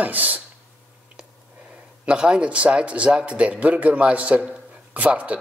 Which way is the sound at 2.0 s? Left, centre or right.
Right.